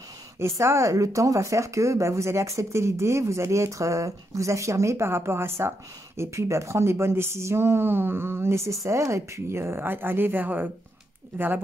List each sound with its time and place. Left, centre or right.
0.4 s speech: right